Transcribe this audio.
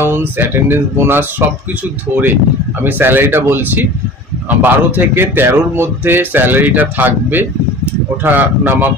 Attendance bonus সব কিছু ধরে আমি স্যালারিটা বলছি, 12 থেকে 13-র মধ্যে স্যালারিটা থাকবে, ওঠা নামা।